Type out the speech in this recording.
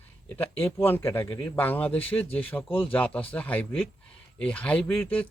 এটা F1 ক্যাটাগরির। বাংলাদেশে যে সকল জাত আছে হাইব্রিড, এই হাইব্রিডের